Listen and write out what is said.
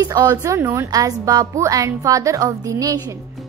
He is also known as Bapu and Father of the Nation.